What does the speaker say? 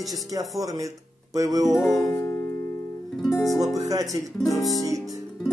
Оформит ПВО, злопыхатель трусит.